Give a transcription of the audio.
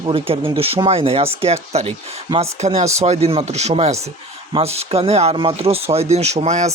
পরীক্ষার কিন্তু সময় নাই। আজকে 1 তারিখ, মাঝখানে আর 6 দিন মাত্র সময় আছে, মাঝখানে আর মাত্র 6 দিন সময় আছে।